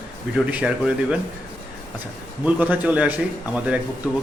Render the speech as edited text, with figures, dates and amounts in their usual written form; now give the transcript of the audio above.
ভিডিওটি শেয়ার করে দিবেন। আচ্ছা, মূল কথা চলে আসি। আমাদের এক ভুক্তভোগী।